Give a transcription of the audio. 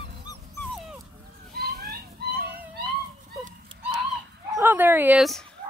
Oh, there he is.